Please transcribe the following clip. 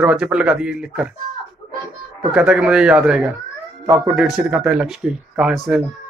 दरवाजे पर लगा दी लिखकर, तो कहता है कि मुझे याद रहेगा। तो आपको डेट से दिखाता है लक्ष्य की कहाँ से।